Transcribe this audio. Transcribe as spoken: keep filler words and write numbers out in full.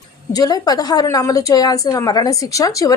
July పదహారున అమలు చేయాల్సిన మరణశిక్ష చివరి.